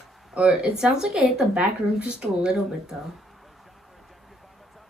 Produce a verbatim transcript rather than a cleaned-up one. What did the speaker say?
Or it sounds like I hit the back rim just a little bit though.